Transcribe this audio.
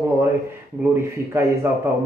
Glória, glorificar e exaltar o